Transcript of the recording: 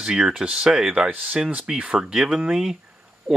Easier to say, Thy sins be forgiven thee, or